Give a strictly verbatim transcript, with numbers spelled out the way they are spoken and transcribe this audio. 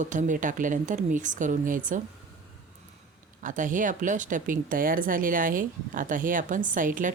कोथिंबीर टाकल्यानंतर मिक्स करून घ्यायचं. आता हे आपलं स्टफिंग तयार झालेलं आहे. आता हे आपण साईडला.